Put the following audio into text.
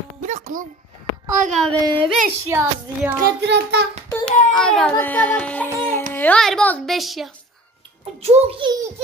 Bir dakika lan. Aga be 5 yazdı ya. Katrata. Aga be. Hayır boz 5 yaz. Çok iyi.